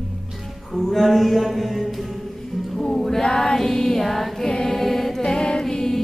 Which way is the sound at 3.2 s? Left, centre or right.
Left.